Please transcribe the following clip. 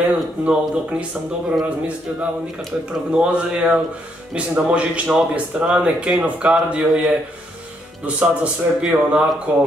Trenutno, dok nisam dobro razmislio, dao nikakve prognoze, jer mislim da može ići na obje strane. Cainov kardio je do sad za sve bio onako.